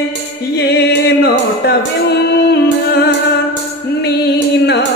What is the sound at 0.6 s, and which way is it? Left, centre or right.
Music, left.